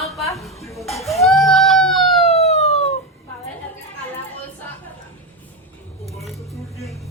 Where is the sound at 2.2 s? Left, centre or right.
Left.